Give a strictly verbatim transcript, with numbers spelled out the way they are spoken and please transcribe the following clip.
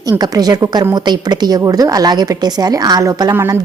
ఇంకా pressure cooker మూత ఇప్పుడే తీయకూడదు, అలాగే పెట్టేసేయాలి. ఆ లోపల మనం.